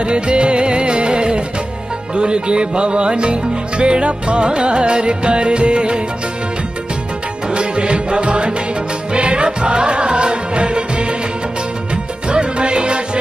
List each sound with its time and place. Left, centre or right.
0.0 s music: right
7.5 s music: right